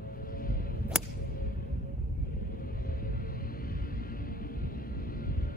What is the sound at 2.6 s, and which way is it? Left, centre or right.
Music, left.